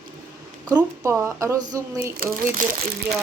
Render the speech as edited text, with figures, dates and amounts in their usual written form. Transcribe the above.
Крупа "Розумний вибір".